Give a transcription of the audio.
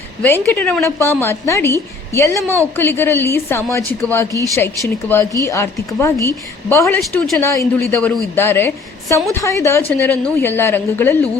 ವೆಂಕಟರಮಣಪ್ಪ ಮಾತನಾಡಿ, ಯಲ್ಲಮ್ಮ ಒಕ್ಕಲಿಗರಲ್ಲಿ ಸಾಮಾಜಿಕವಾಗಿ, ಶೈಕ್ಷಣಿಕವಾಗಿ, ಆರ್ಥಿಕವಾಗಿ ಬಹಳಷ್ಟು ಜನ ಹಿಂದುಳಿದವರು ಇದ್ದಾರೆ. ಸಮುದಾಯದ ಜನರನ್ನು ಎಲ್ಲ ರಂಗಗಳಲ್ಲೂ